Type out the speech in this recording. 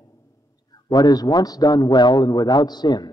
What is once done well and without sin.